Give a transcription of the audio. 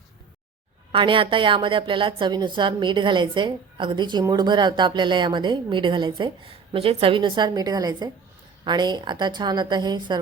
आणि आता यामध्ये आपल्याला चवीनुसार मीठ घालायचं आहे. अगदी चिमूटभर आता आपल्याला यामध्ये मीठ घालायचं आहे, म्हणजे चवीनुसार मीठ घालायचं आहे. आणि आता छान आता हे सर्व.